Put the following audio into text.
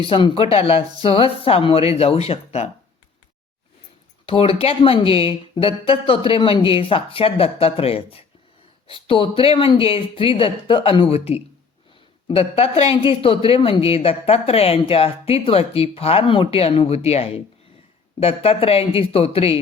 संकटाला सहज सामोरे जाऊ शकता. थोडक्यात म्हणजे दत्तस्तोत्रे म्हणजे साक्षात दत्तात्रयच. स्तोत्रे म्हणजे श्रीदत्त अनुभूती. दत्तात्रयांची स्तोत्रे म्हणजे दत्तात्रयांच्या अस्तित्वाची फार मोठी अनुभूती आहे. दत्तात्रयांची स्तोत्रे.